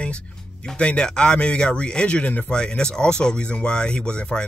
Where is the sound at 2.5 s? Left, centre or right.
Centre.